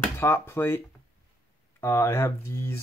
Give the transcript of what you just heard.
Top plate, I have these.